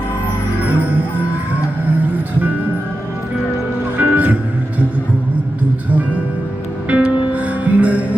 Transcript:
오늘 하루도 12번도 더.